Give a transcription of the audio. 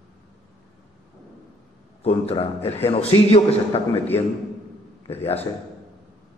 Contra el genocidio que se está cometiendo desde hace